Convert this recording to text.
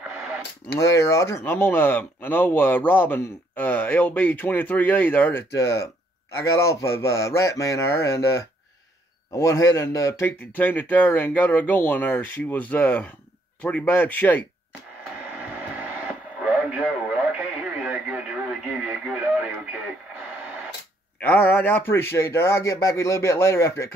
Hey, Roger. I'm on an old Robin LB23A there that I got off of Ratman there, and I went ahead and picked it, tuned it there, and got her going there. She was pretty bad shape. Roger. Well, I can't hear you that good to really give you a good audio check. All right, I appreciate that. I'll get back with you a little bit later after it.